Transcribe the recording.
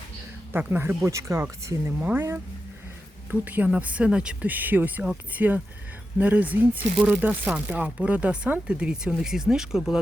Так, на грибочки акції немає. Тут я на все, начебто ще ось акція на резинці Борода Санти. А, Борода Санти, дивіться, у них зі знижкою була.